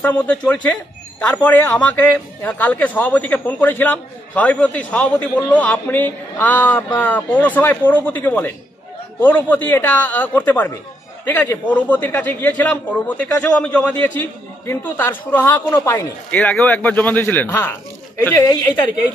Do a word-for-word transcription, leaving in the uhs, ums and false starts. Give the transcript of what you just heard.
মধ্যে চলছে। তারপরে আমাকে কালকে সভাপতিকে ফোন করেছিলাম, সভাপতি সভাপতি বলল আপনি পৌরসভায় পৌরপতিকে বলেন, পৌরপতি এটা করতে পারবে। ঠিক আছে, পৌরপতির কাছে গিয়েছিলাম, পৌরপতির কাছেও আমি জমা দিয়েছি, কিন্তু তার সুরাহা কোনো পাইনি। এর আগেও একবার জমা দিয়েছিলেন? হ্যাঁ, এই যে এই এই তারিখে।